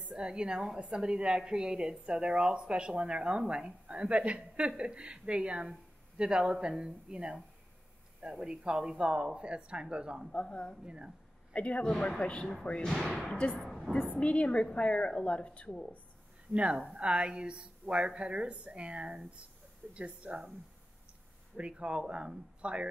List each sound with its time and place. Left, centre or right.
0.1 s a woman's voice: centre
10.3 s a woman's voice: left
13.1 s a woman's voice: centre
14.2 s a woman's voice: left
16.7 s a woman's voice: centre
21.5 s a woman's voice: right